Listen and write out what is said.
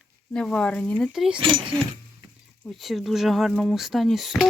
Не варені, не тріснуті. Оці в дуже гарному стані 100.